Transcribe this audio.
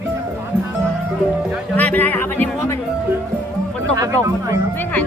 ถ่ายไม่ได้ครับวันนี้เพราะว่ามัน ฝนตกฝนตกฝนตก ไม่ถ่าย